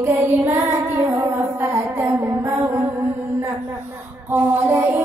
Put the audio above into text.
بكلمات فأتمهن. قال.